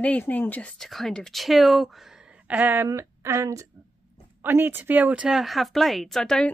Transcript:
An evening just to kind of chill, and I need to be able to have blades. I don't